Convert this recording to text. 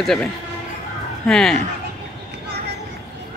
যাবে। হ্যাঁ।